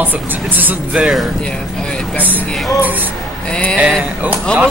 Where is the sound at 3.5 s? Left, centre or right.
Centre.